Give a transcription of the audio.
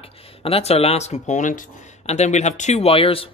And that's our last component. And then we'll have two wires.